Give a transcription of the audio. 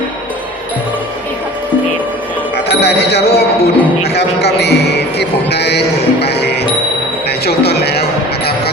ท่านใดที่จะร่วมบุญนะครับ ก็มีที่ผมได้เอ่ยไป ในช่วงต้นแล้วนะครับก็